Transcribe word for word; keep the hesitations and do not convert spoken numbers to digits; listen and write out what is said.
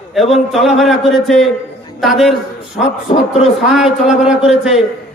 এবং চলাফেরা করেছে, তাদের সৎ ছত্র ছায় চলাফেরা করেছে।